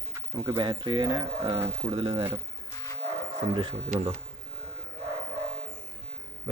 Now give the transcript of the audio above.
നമുക്ക് ബാറ്ററീനെ കൂടുതൽ നേരം സംരക്ഷിക്കുന്നുണ്ടോ?